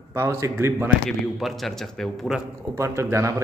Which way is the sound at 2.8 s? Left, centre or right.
Right.